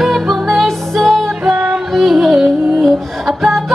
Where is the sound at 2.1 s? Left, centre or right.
Centre.